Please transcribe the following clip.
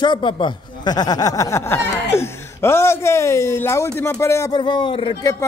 Papá. Ok, la última pareja, por favor. ¿Qué